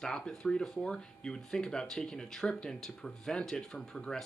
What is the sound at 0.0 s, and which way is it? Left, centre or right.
Speech, centre.